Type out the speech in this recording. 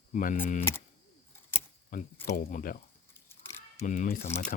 มันโตหมดแล้ว มันไม่สามารถทำ